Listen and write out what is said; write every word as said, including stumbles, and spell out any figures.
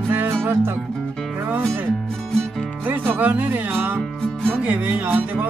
Listo kaniri ña kunkivi ña.